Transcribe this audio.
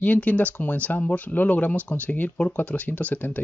Y en tiendas como en Sanborns lo logramos conseguir por 475